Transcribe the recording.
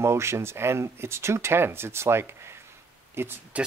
Motions, and it's too tense. It's like, it's